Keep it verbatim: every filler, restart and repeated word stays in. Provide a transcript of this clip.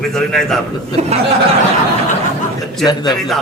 तरी नाही दाबलं. जनतेने.